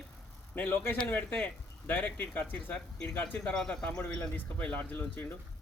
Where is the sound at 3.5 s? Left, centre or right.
Centre.